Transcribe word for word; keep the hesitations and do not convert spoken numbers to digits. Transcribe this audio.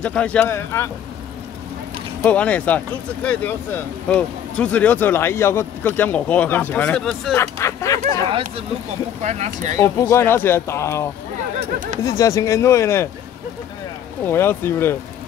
才开箱。对啊。好，按呢会使。竹子可以留着。好，竹子留着来以后，阁阁减五箍，啊，不是不是，小孩子如果不乖，拿起来。我不乖，拿起来打哦。你是真成烟火呢。对啊。我要丢咧。